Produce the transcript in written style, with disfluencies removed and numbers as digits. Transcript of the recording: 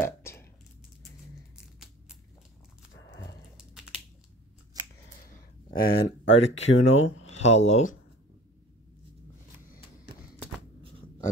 And Articuno Holo.